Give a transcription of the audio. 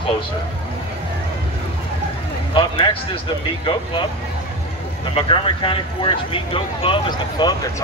Closer. Up next is the Meat Goat Club. The Montgomery County 4-H Meat Goat Club is the club that's